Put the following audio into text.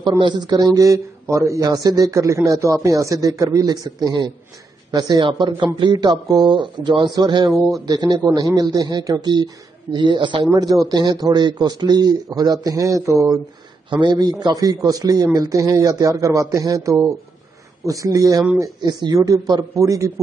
पर मैसेज करेंगे और यहाँ से देखकर लिखना है तो आप यहाँ से देखकर भी लिख सकते हैं। वैसे यहाँ पर कंप्लीट आपको जो आंसर है वो देखने को नहीं मिलते हैं, क्योंकि ये असाइनमेंट जो होते हैं थोड़े कॉस्टली हो जाते हैं, तो हमें भी काफ़ी कॉस्टली ये मिलते हैं या तैयार करवाते हैं, तो उसलिए हम इस YouTube पर पूरी की।